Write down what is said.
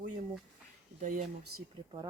І даємо всі препарати.